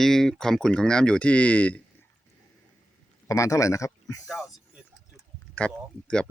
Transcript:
นี่ความขุ่นของน้ำอยู่ที่ ประมาณเท่าไหร่นะครับ ครับเกือบ